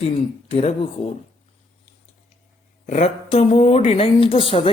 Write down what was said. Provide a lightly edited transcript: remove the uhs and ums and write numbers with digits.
திறவுகோல். இரத்தமோடிணைந்த சதை.